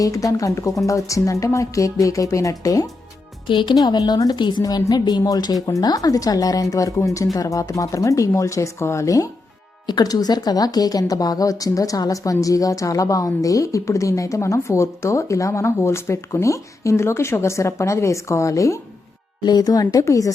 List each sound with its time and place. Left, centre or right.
0.0 s speech: left
3.5 s speech: left
3.8 s speech: left
4.6 s speech: left
9.8 s speech: left
19.4 s speech: left